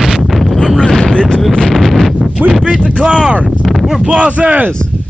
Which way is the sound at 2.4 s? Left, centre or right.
Right.